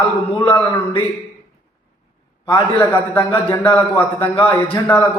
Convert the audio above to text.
నాలుగు మూలాల నుండి పార్టీలకు అతీతంగా, జెండాలకు అతీతంగా, ఎజెండాలకు.